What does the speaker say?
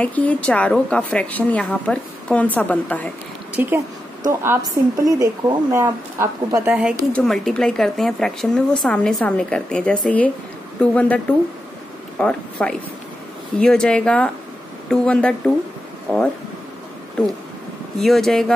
कि ये चारों का फ्रैक्शन यहाँ पर कौन सा बनता है। ठीक है, तो आप सिंपली देखो, आपको पता है कि जो मल्टीप्लाई करते हैं फ्रैक्शन में वो सामने सामने करते हैं। जैसे ये 2 1 2 और 5, ये हो जाएगा 2 1 2 और 2, ये हो जाएगा।